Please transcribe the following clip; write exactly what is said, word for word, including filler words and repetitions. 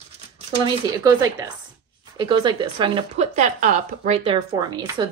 So let me see, it goes like this. It goes like this. So I'm gonna put that up right there for me. So